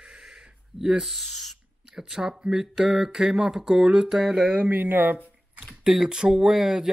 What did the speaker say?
Yes, jeg tabte mit kamera på gulvet, da jeg lavede min del 2 af.